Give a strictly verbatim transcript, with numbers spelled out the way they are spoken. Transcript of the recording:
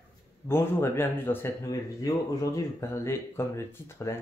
Bonjour et bienvenue dans cette nouvelle vidéo. Aujourd'hui, je vous parler, comme le titre l'indique,